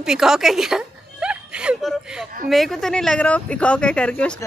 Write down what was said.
Peacock है क्या? मेरे को तो नहीं लग रहा वो पिकॉक है करके उसको।